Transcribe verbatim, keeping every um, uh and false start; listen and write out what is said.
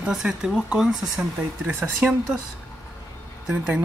Entonces este bus con sesenta y tres asientos, treinta y nueve.